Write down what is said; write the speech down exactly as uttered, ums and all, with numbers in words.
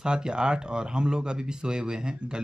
सात या आठ और हम लोग अभी भी सोए हुए हैं।